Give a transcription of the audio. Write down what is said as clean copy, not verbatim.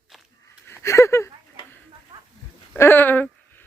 เออ